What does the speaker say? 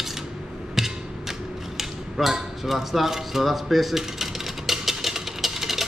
Right, so that's that. So that's basic.